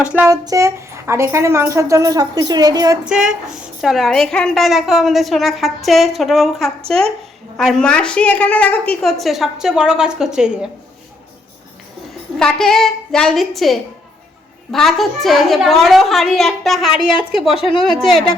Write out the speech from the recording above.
মশলা হচ্ছে, আর এখানে মাংসের জন্য সব কিছু রেডি হচ্ছে। চলো, আর এখানটায় দেখো আমাদের সোনা খাচ্ছে, ছোটবাবু খাচ্ছে, আর মাসি এখানে দেখো কি করছে, সবচেয়ে বড় কাজ করছে, এই যে কাঠে জাল দিচ্ছে, ভাত হচ্ছে। এই যে বড় হাঁড়ি, একটা হাঁড়ি আজকে বসানো হয়েছে, এটা।